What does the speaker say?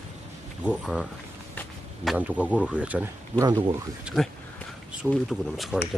なんとかゴルフやっちゃね、グランドゴルフやっちゃね、そういうとこでも使われて。